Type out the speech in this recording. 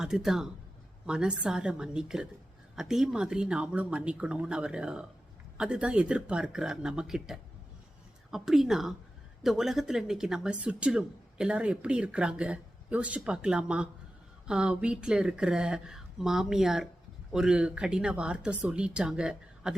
அதுதான் மனசார மன்னிக்கிறது. அதே மாதிரி நாமளும் மன்னிக்கணும்னு அவர் அதுதான் எதிர்பார்க்கிறார் நம்மக்கிட்ட. அப்படின்னா இந்த உலகத்துல இன்னைக்கு நம்ம சுற்றிலும் எல்லாரும் எப்படி இருக்கிறாங்க யோசிச்சு பார்க்கலாமா? வீட்டில் இருக்கிற மாமியார் ஒரு கடின வார்த்தை சொல்லிட்டாங்க, அது.